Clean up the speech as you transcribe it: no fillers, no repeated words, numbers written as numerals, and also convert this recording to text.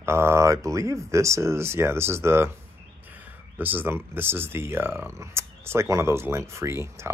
I believe this is, yeah, this is the, it's like one of those lint-free